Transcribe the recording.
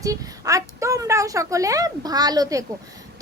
আর তোমরাও সকলে ভালো থেকো।